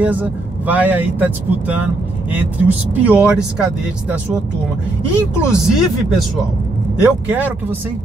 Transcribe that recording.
Vai aí estar disputando entre os piores cadetes da sua turma. Inclusive, pessoal, eu quero que você